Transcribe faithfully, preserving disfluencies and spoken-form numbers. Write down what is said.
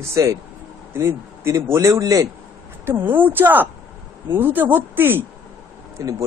Said, তিনি তিনি বলে উঠলেন, একটা মৌচাক মধুতে ভর্তি। তিনি।